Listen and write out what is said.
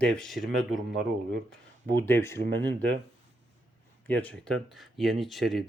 Devşirme durumları oluyor. Bu devşirmenin de gerçekten Yeniçeri.